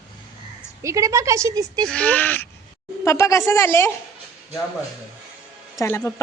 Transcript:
इकडे बघ कशी दिसतेस तू. पप्पा, कसं झाले? चला पप्पा.